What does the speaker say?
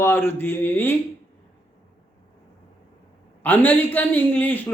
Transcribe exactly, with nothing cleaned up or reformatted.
వారు దీనిని అమెరికన్ ఇంగ్లీష్లో.